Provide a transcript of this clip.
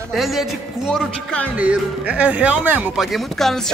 Ele é de couro de carneiro. É real mesmo, eu paguei muito caro nesse